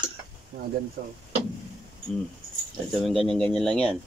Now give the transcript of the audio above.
Mga ganito. Ito yung ganyan-ganyan lang yan.